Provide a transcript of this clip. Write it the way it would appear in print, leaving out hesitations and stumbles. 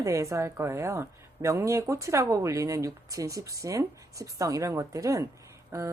대해서 할 거예요. 명리의 꽃이라고 불리는 육친, 십신, 십성 이런 것들은